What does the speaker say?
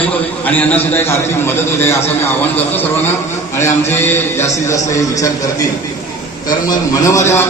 आणि यांना सुद्धा एक आर्थिक मदत होते असं मी आवाहन करतो सर्वांना. आणि आमचे जास्तीत जास्त हे विचार करतील तर मग मनामध्ये हा.